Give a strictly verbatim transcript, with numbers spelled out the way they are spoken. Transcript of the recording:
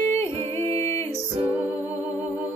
Иисус.